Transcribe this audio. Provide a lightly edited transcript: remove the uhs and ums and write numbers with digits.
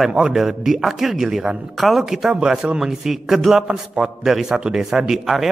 Time order di akhir giliran kalau kita berhasil mengisi ke-8 spot dari satu desa di area.